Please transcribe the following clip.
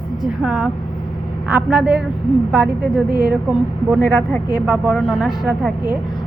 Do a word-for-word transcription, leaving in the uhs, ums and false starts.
আপনাদের বাড়িতে যদি এরকম বোনেরা থাকে বা বড় ননাসরা থাকে।